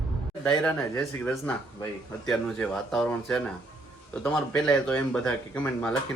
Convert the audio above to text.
ડાયરાને જય શ્રી કૃષ્ણ. ભાઈ, અત્યારનું જે વાતાવરણ છે ને, તો તમારું પહેલાં તો એમ બધા કે કમેન્ટમાં લખી.